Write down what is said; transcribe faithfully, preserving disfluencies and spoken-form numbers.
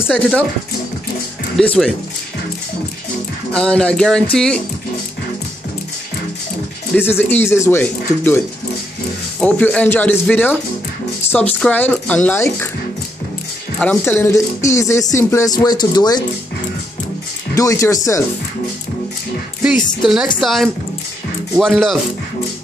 Set it up this way, and I guarantee this is the easiest way to do it. Hope you enjoyed this video. Subscribe and like, and I'm telling you the easiest, simplest way to do it. Do it yourself. Peace. Till next time. One love.